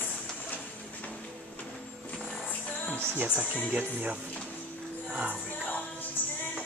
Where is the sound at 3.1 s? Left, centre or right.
Right.